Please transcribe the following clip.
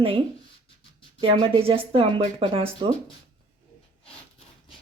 नाही, त्यामध्ये जास्त आंबटपणा असतो.